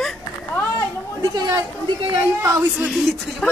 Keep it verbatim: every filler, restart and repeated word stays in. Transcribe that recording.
Ay, Hindi kaya, hindi kaya yung pawis mo dito. Yung